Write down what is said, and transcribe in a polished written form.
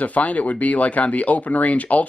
To find it would be like on the Open Range